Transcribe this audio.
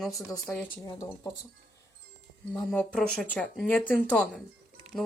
Nocy dostajecie nie wiadomo po co. Mamo, proszę cię, nie tym tonem. No.